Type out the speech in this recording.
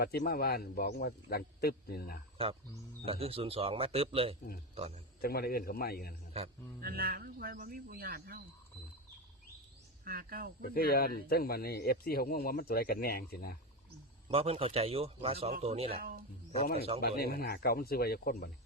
ปฏิมาว่านบอกว่าดังตึบนี่นะ ครับก็คือ02มาตึ๊บเลย อืม ตอนนั้น จังมาได้เอื้อนเขามาอีกนะครับ นั่นล่ะมันควายบ่มีผู้ญาติเฮา59 ก็คือยันจังบัดนี้ FC เขางงว่ามันตัวใดกันแน่จังซี่นะ บ่เพิ่นเข้าใจอยู่ว่าสองตัวนี่แหละ เพราะว่ามันบัดนี้มันหาเก่ามันซื้อไว้จะคนบัดนี้